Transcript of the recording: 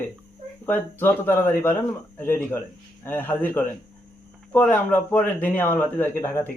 কয় যত তাড়াতাড়ি পারেন রেডি করেন, হাজির করেন। পরে আমরা পরের দিনই আমার ভাতিজাকে ঢাকা থেকে।